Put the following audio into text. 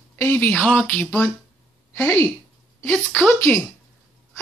AV hockey, but hey, it's cooking!